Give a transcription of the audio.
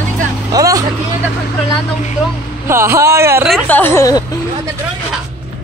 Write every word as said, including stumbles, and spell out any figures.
Hola. Aquí está controlando un dron. Ajá, garrita.